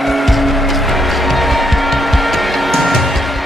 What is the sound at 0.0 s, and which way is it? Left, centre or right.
Music, centre.